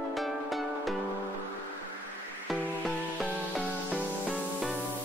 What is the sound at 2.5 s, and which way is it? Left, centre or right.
Music, centre.